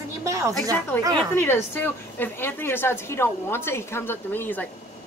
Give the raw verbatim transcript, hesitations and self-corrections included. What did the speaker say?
In your mouth. Exactly. Like, Anthony does too. If Anthony decides he don't want it, he comes up to me. He's like,